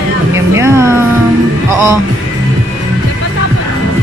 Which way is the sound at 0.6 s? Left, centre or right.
Centre.